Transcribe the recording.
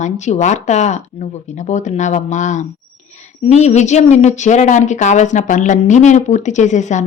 మంచి వార్త నువ్వు వినబోతున్నావమ్మా. నీ విజయం నిన్ను చేరడానికి కావలసిన పనులన్నీ నేను పూర్తి చేసేశాను.